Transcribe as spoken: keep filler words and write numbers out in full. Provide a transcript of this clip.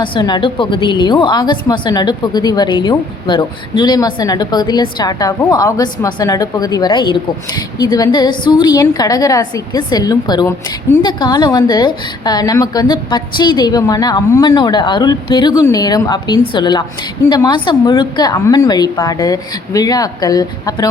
மாதம் நடுப்பகுதியிலையும் ஆகஸ்ட் மாதம் நடுப்பகுதி வரையிலையும் வரும். ஜூலை மாதம் நடுப்பகுதியில் ஸ்டார்ட் ஆகும், ஆகஸ்ட் மாதம் நடுப்பகுதி வரை இருக்கும். இது வந்து சூரியன் கடகராசிக்கு செல்லும் பருவம். இந்த காலம் வந்து நமக்கு வந்து பச்சை தெய்வமான அம்மனோட அருள் பெருகும் நேரம் அப்படின்னு சொல்லலாம். இந்த மாதம் முழுக்க அம்மன் வழிபாடு, விழாக்கள், அப்புறம்.